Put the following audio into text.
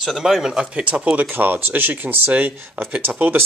So at the moment I've picked up all the cards. As you can see, I've picked up all the